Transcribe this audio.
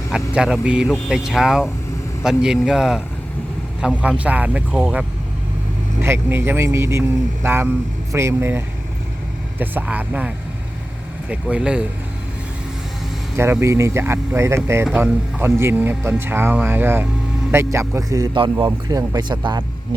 อัดจาระบีลุกแต่เช้า ตอนเย็นก็ ทำความสะอาดแมคโครครับ แท็กนี่จะไม่มีดินตามเฟรมเลยนะ จะสะอาดมาก เฟกโอเอเลอร์ จาระบีนี่จะอัดไว้ตั้งแต่ตอนเย็นครับตอนเช้ามาก็ได้จับก็คือตอนวอร์มเครื่องไปสตาร์ท